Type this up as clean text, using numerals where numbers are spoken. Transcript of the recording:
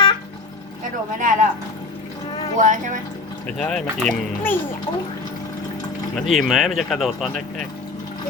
กระโดดไม่ได้แล้ว กลัวใช่ไหม ไม่ใช่ มันอิ่ม เหนียว มันอิ่มไหมมันจะกระโดดตอนแรก